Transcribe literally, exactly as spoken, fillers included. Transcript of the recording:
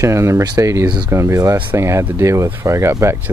And the Mercedes is gonna be the last thing I had to deal with before I got back to